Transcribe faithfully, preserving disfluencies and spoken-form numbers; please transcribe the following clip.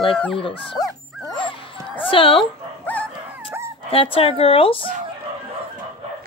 Like needles. So, that's our girls.